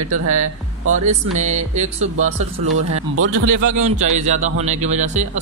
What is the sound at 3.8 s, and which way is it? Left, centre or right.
A man's voice, right.